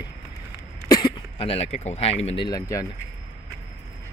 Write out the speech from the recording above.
Ở đây là cái cầu thang đi mình đi lên trên.